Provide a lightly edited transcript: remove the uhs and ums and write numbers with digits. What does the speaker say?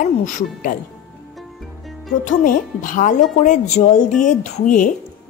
আর মুসুর ডাল। প্রথমে ভালো করে জল দিয়ে ধুয়ে।